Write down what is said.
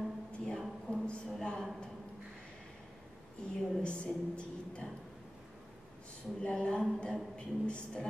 Ti ha consolato. Io l'ho sentita sulla landa più strana.